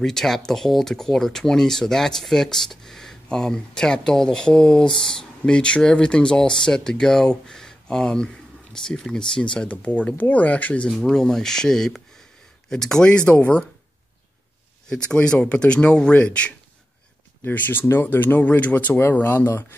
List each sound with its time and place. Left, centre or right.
0.0 s speech: centre
10.9 s speech: centre
14.9 s speech: centre
17.4 s speech: left